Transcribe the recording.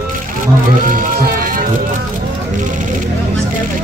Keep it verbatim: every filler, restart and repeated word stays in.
Monggo dicek.